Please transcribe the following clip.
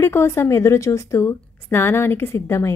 కోసం ఎదురు చూస్తూ స్నానానికి సిద్ధమైంది.